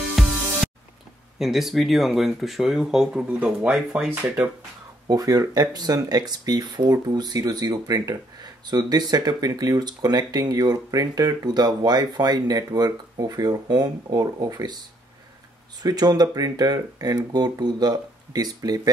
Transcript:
In this video, I'm going to show you how to do the Wi-Fi setup of your Epson XP4200 printer. So this setup includes connecting your printer to the Wi-Fi network of your home or office. Switch on the printer and go to the display panel.